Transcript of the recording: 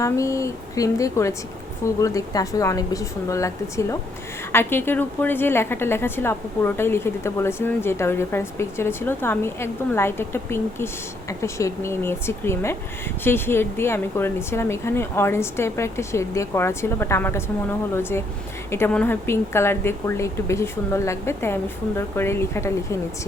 আমি ক্রিম দিয়ে করেছি। ফুলগুলো দেখতে আসলে অনেক বেশি সুন্দর লাগতেছিল। আর কেকের উপরে যে লেখাটা লেখা ছিল আপু পুরোটাই লিখে দিতে বলেছিলেন, যেটা ওই রেফারেন্স পিকচারে ছিল। তো আমি একদম লাইট একটা পিঙ্কিশ একটা শেড নিয়ে নিয়েছি ক্রিমের, সেই শেড দিয়ে আমি করে নিচ্ছিলাম। এখানে অরেঞ্জ টাইপের একটা শেড দিয়ে করা ছিল, বাট আমার কাছে মনে হলো যে এটা মনে হয় পিঙ্ক কালার দিয়ে করলে একটু বেশি সুন্দর লাগবে, তাই আমি সুন্দর করে লেখাটা লিখে নিচ্ছি।